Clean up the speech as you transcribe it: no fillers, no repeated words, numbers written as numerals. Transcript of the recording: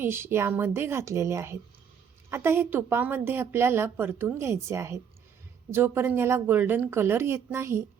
यामध्ये घातलेले आहेत. आता हे तुपामध्ये आपल्याला परतून घ्यायचे आहेत. जोपर्यंत याला गोल्डन कलर येत नाही.